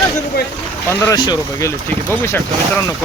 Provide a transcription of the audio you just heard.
1500 रुपये गेले. ठीक आहे, बघू शकता मित्रांनो.